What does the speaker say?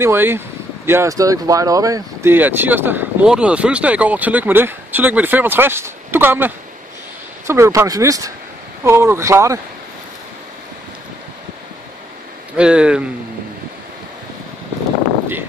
Anyway, jeg er stadig på vej deroppe af. Det er tirsdag. Mor, du havde fødselsdag i går. Tillykke med det. Tillykke med de 65, du gamle. Så blev du pensionist. Håber, du kan klare det. Yeah.